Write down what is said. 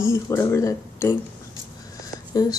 Whatever that thing is.